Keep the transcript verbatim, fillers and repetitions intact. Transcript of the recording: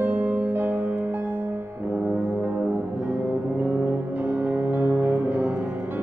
(no speech)